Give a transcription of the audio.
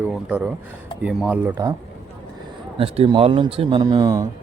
ఉంటారు ఈ మాల్లోట. నెక్స్ట్ ఈ మాల్ నుంచి మనము.